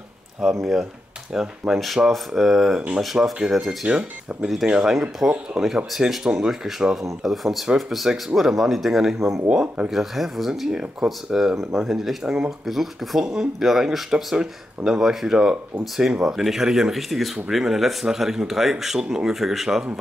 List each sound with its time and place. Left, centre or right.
0.4 s speech: centre
3.8 s speech: centre
5.9 s speech: centre
9.5 s speech: centre
9.8 s speech: centre